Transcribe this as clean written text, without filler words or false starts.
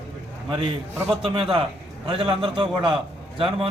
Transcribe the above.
మరి ప్రభుత్వం మీద ప్రజలందరితో కూడా జగన్మోహన్.